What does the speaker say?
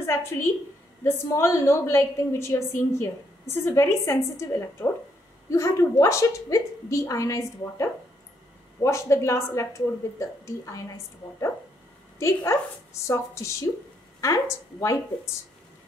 Is actually the small knob-like thing which you are seeing here. This is a very sensitive electrode. You have to wash it with deionized water. Wash the glass electrode with the deionized water. Take a soft tissue and wipe it.